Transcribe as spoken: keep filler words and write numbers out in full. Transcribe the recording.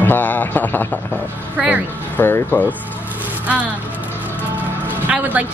Prairie. Prairie Post. Um, I would like